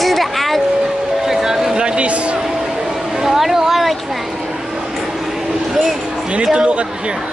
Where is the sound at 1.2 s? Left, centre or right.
Centre; by 2.3 s right.